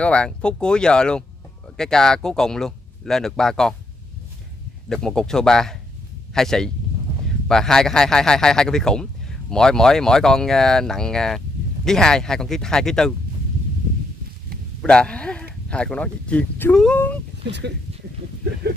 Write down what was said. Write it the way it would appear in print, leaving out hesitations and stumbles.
Các bạn, phút cuối giờ luôn, cái ca cuối cùng luôn, lên được 3 con, được một cục số 3, hai xị và hai con phi khủng, mỗi con nặng ký 2, hai con ký 2 ký 4. Đã hai con nói gì chiên trướng.